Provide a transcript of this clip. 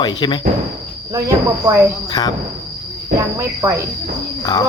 ล่อยใช่ไหม เรายังบ่ปล่อย ครับ ยังไม่ปล่อย อ๋อ